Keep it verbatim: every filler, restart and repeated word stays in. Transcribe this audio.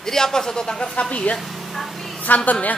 Jadi apa soto tangkar sapi ya? Sapi. Santan ya.